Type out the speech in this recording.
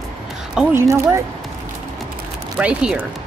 Oh, you know what? Right here.